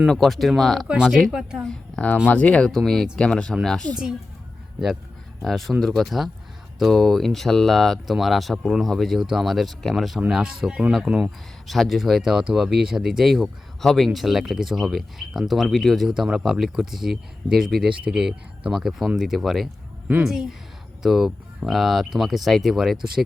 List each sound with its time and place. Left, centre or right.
0.1 s speech: centre
0.9 s speech: centre
2.2 s speech: centre
2.6 s speech: centre
5.4 s speech: centre